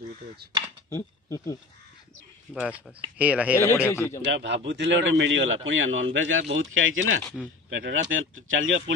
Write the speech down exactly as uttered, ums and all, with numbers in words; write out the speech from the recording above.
ବାସ୍ ବାସ୍, ହେଇଗଲା ହେଇଗଲା, ବଢ଼ିଆ। ଯାହା ଭାବୁଥିଲେ ଗୋଟେ ମିଳିଗଲା। ପୁଣି ନନଭେଜ ବହୁତ ଖିଆ ହେଇଛି ନା, ପେଟଟା ଚାଲିବ।